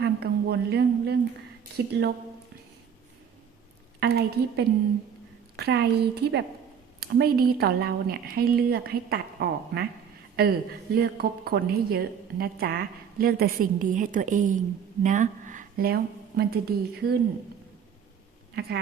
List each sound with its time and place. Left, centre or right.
0.0 s a woman's voice: right
4.0 s a woman's voice: right